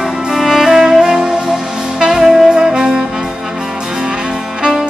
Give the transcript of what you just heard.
(no speech)